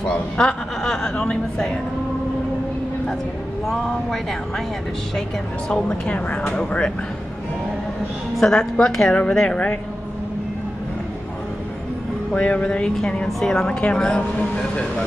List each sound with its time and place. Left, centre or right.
0.8 s a woman's voice: centre
3.6 s speech: centre
5.7 s a woman's voice: centre
8.4 s a woman's voice: centre
12.4 s a woman's voice: left